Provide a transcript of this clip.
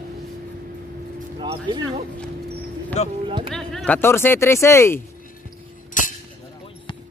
Grabe rin, no? 14-13.